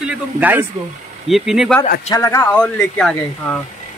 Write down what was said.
Guys ये पीने के बाद अच्छा लगा और लेके आ गए। हाँ।